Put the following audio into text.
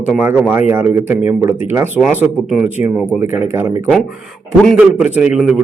மொத்தமாக வாய் ஆரோக்கியத்தை மேம்படுத்திக்கலாம். சுவாச புத்துணர்ச்சியும் நமக்கு வந்து கிடைக்க ஆரம்பிக்கும். புண்கள் பிரச்சனைகளிலிருந்து.